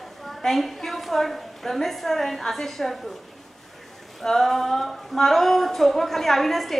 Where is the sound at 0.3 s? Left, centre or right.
Centre.